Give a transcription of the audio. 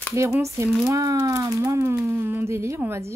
Les ronds, c'est moins mon délire, on va dire.